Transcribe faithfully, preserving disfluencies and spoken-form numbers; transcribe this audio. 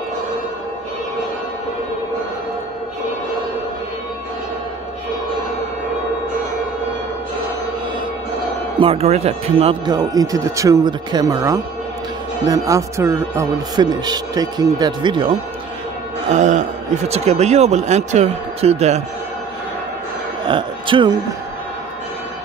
Margareta cannot go into the tomb with a camera. Then after I will finish taking that video, uh, if it's okay by you, I will enter to the uh, tomb.